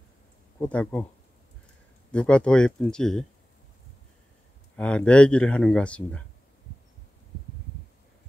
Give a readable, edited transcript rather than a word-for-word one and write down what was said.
꽃하고 누가 더 예쁜지 내기를 하는 것 같습니다.